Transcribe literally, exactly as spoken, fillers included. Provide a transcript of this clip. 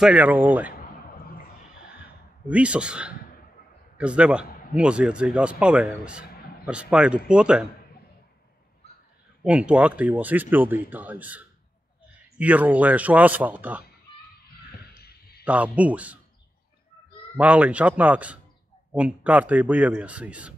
Ceļa rulle. Visus, kas deva noziedzīgās pavēles par spaidu potēm un to aktīvos izpildītājus, ierullēšu asfaltā. Tā būs. Māliņš atnāks un kārtību ieviesīs.